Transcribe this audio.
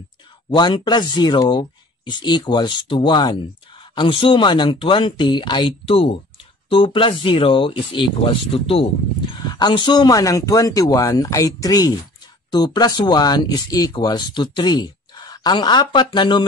1 plus 0 is equals to 1. Ang suma ng 20 ay 2. 2 plus 0 is equals to 2. Ang suma ng 21 ay 3. 2 plus 1 is equals to 3. Ang apat na